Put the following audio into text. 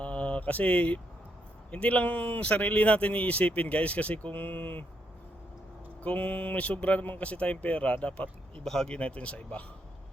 Kasi hindi lang sarili natin iisipin, guys, kasi kung may sobra naman kasi tayong pera, dapat ibahagi natin sa iba.